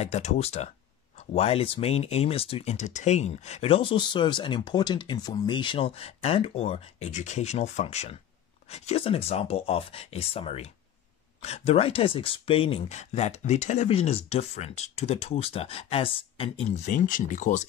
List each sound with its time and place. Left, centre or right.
0.0 s speech: left